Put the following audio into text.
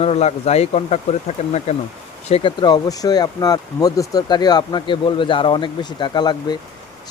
লাখ যাই কন্ট্যাক্ট করে থাকেন না কেন, সেক্ষেত্রে অবশ্যই আপনার মধ্যস্থকারীও আপনাকে বলবে যে আরও অনেক বেশি টাকা লাগবে।